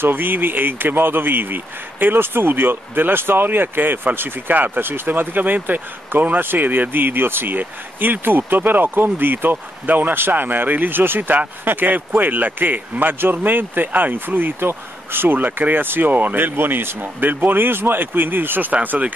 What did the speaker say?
Vivi e in che modo vivi, e lo studio della storia che è falsificata sistematicamente con una serie di idiozie, il tutto però condito da una sana religiosità che è quella che maggiormente ha influito sulla creazione del buonismo e quindi in sostanza del